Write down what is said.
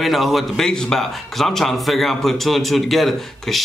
Me know what the beef's about, cause I'm trying to figure out and put two and two together, cause